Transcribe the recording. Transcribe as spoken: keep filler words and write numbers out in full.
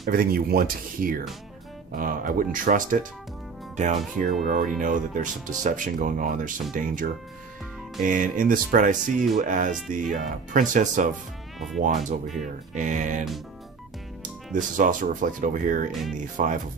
Everything you want to hear. Uh, I wouldn't trust it. Down here, we already know that there's some deception going on. There's some danger. And in this spread, I see you as the uh, Princess of, of Wands over here. And this is also reflected over here in the Five of